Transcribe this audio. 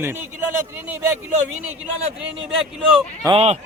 20ની kilo ને 30ની 2 kilo, 20ની kilo ને 30ની 2 kilo. હા.